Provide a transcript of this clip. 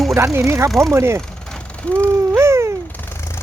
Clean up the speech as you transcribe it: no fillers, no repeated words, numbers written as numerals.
ดุดันอีดีครับผมมือนี้